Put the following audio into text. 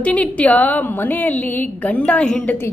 ಪ್ರತಿನಿತ್ಯ ಮನೆಯಲ್ಲಿ ಗಂಡ ಹೆಂಡತಿ.